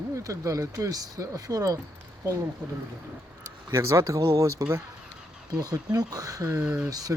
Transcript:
Ну и так далее. То есть афера полным ходом идет. Як звати голову ОСББ? Плохотнюк.